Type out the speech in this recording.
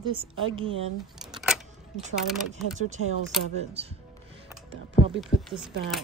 This again and try to make heads or tails of it. I'll probably put this back.